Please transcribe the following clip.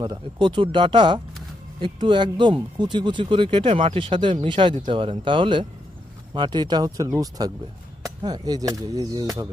কচুর ডাঁটা একটু একদম কুচি কুচি করে কেটে মাটির সাথে মিশায় দিতে পারেন, তাহলে মাটিটা হচ্ছে লুজ থাকবে। হ্যাঁ, এই যে এইভাবে।